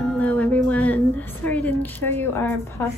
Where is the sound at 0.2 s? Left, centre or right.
Centre.